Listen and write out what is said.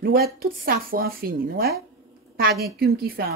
Nou wè tout safran fini, nou wè? Pa gen kim ki fè.